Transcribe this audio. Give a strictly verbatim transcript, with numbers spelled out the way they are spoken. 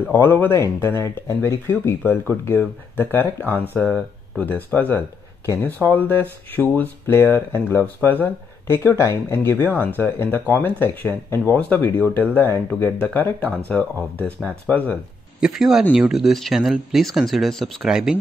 All over the internet, and very few people could give the correct answer to this puzzle. Can you solve this shoes, player and gloves puzzle? Take your time and give your answer in the comment section and watch the video till the end to get the correct answer of this maths puzzle. If you are new to this channel, please consider subscribing.